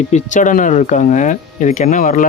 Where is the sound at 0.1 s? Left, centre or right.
Left.